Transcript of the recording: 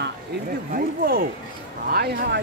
এদিকে ঘুরবো। হায় হায়।